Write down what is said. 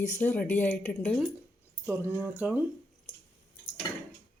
Ready ആയിട്ടുണ്ട്. തുറന്നു നോക്കാം.